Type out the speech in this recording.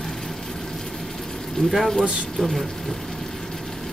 裏ごしトマト。